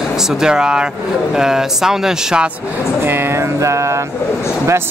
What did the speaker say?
So there are sound and shot and best.